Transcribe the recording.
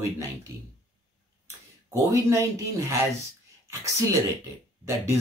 COVID-19. COVID-19 has accelerated the